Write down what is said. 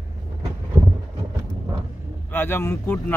রাজা মুকুট।